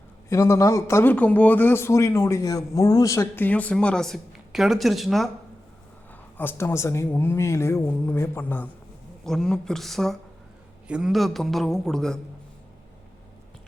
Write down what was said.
இந்த நாள் தவிர்க்கும் போது சூரியனுடைய முழு சக்தியும் சிம்ம ராசி கிடச்சிருச்சுன்னா அஷ்டம சனி உண்மையிலேயே ஒன்றுமே பண்ணாது, ஒன்றும் பெருசாக எந்த தொந்தரவும் கொடுக்காது.